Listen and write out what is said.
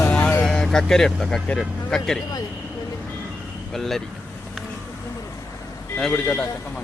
കക്കരി എടുത്തോ, കക്കരി എടുത്തോ, കക്കരി വെള്ളരി. ഞാൻ പിടിച്ചോട്ടാ. ചക്കൻ.